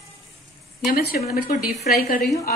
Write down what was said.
या मैं शिमला मिर्च को डीप फ्राई कर रही हूँ।